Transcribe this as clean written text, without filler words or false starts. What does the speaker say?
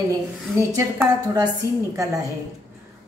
मैंने नेचर का थोड़ा सीन निकाला है।